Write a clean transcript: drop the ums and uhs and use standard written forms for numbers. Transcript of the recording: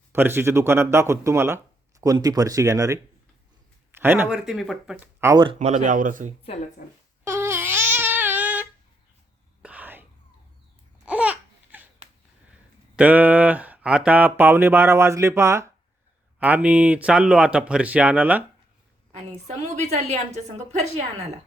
फरशीच्या दुकानात दाखवतो तुम्हाला कोणती फरशी घेणार आहे. है ना? आवरते मी पटपट. आवर, मला बी आवरायचं आहे. चला चला. काय तर आता 11:45 वाजले पहा. आम्ही चाललो आता फरशी आणायला. आणि समूह बी चालली आमच्या संग फरशी आणायला.